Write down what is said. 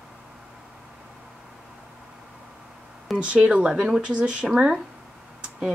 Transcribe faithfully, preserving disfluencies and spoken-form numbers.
In shade eleven, which is a shimmer.